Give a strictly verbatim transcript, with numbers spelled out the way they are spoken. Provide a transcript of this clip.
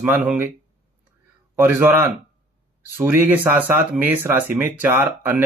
होंगे और इस दौरान सूर्य के साथ साथ मेष राशि में चार अन्य।